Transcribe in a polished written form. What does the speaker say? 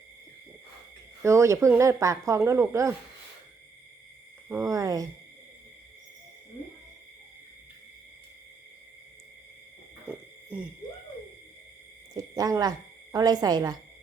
โอ้อย่าพึ่งเด้อปากพองเด้อลูกเด้อ โอ้ย เสร็จยังล่ะ เอาอะไรใส่ล่ะ